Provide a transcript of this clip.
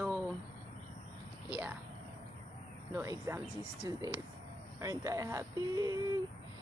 So yeah, no exams these 2 days. Aren't I happy?